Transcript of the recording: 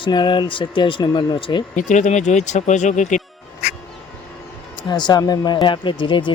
27 નંબરનો છે. મિત્રો, તમે જોઈ જ શકો છો કે સામે આપણે ધીરે ધીરે.